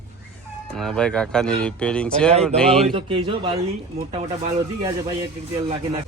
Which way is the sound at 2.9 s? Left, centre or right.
Centre.